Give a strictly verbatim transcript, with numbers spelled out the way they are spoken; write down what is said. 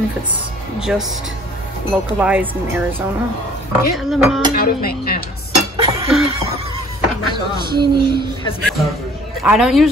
If it's just localized in Arizona. Get out of my ass. I don't usually.